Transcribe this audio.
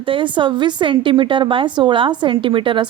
ते 26 centimetre bye 16 centimetre.